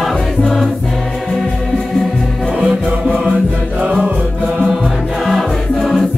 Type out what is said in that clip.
Othokoza Chauta.